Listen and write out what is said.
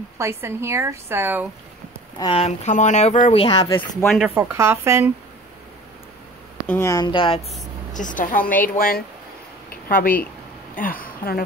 Place in here, so come on over. We have this wonderful coffin, and it's just a homemade one. Probably, I don't know.